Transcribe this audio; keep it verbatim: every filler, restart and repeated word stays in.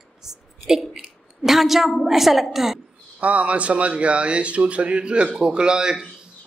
एक ढांचा हूँ, ऐसा लगता है। हाँ, मैं समझ गया। ये स्थूल शरीर तो एक खोखला एक।